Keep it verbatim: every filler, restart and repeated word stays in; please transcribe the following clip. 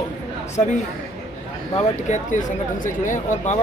सभी बाबा टिकैत के संगठन से जुड़े हैं और बाबा।